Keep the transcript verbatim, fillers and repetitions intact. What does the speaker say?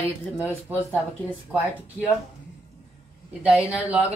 Meu esposo tava aqui nesse quarto aqui, ó. E daí nós logo.